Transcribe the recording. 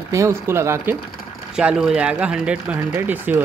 हैं, उसको लगा के चालू हो जाएगा, 100 में 100 श्योर।